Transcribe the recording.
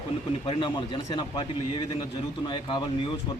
కొన్ని కొన్ని పరిణామాలు జనసేన పార్టీలు ఏ విధంగా జరుగుతున్నాయో కావాలి నియోజకవర్గం.